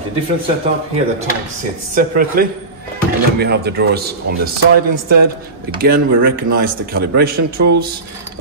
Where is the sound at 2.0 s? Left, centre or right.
Right.